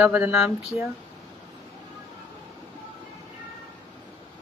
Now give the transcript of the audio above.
बदनाम किया।